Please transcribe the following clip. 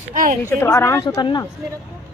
नीचे तो आराम से उतरना।